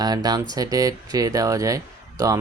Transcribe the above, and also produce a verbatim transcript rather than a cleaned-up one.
ডান সাইডে ট্রে দেওয়া যায়। তো।